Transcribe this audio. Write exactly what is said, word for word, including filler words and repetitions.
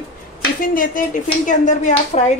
Tiffin देते हैं, tiffin के अंदर भी आप फ्राइड।